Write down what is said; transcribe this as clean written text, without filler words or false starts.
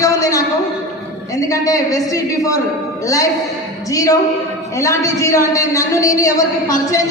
ఉంది నాకు, ఎందుకంటే Vestige before life zero. ఎలాంటి జీరో అంటే నన్ను నేను ఎవరికి పరిచయం.